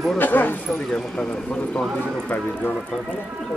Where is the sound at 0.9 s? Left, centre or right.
Centre.